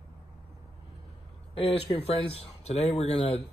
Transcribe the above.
Hey ice cream friends, today we're gonna